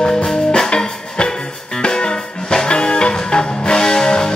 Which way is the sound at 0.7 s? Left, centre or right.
Left.